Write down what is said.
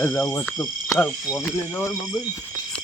જવું તો કાલ કોમ લઈ જવાનું બાબા.